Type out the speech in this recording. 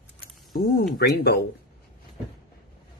Ooh, rainbow.